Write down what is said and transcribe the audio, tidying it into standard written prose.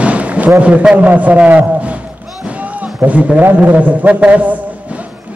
Fuertes palmas para los integrantes de las escoltas.